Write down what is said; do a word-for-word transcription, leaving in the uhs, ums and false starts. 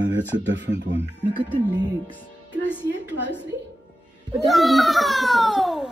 That's a different one. Look at the legs. Can I see it closely? But don't leave it.